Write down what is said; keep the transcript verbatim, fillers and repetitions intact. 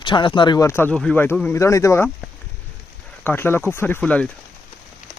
छान असणार वरचा जो व्ह्यू आहे तो. मित्रांनो, इथे बघा, काटल्याला खूप सारी फुलं आलीत.